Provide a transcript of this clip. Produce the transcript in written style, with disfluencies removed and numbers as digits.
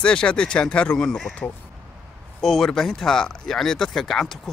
Yeeshee hadday jaantaa rogan noqoto oo warbaahinta yacni dadka gacanta ku.